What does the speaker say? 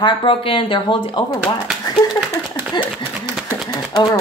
Heartbroken. They're holding over what? Over.